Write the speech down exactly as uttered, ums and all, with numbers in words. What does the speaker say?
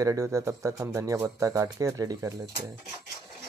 Ready होता है तब तक हम धनिया पत्ता काट के रेडी कर लेते हैं।